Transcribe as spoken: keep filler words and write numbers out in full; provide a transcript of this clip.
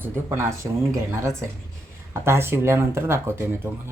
असू दे, पण आज शिवून घेणारच आहे मी. आता हा शिवल्यानंतर दाखवते मी तुम्हाला.